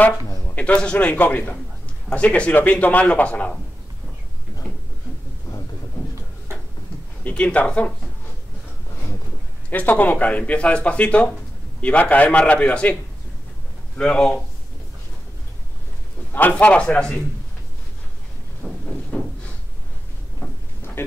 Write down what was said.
Entonces es una incógnita. Así que si lo pinto mal no pasa nada. Y quinta razón. ¿Esto cómo cae? Empieza despacito y va a caer más rápido así. Luego, alfa va a ser así.